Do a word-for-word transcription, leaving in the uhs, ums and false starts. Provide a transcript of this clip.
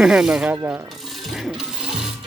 นะครับว่า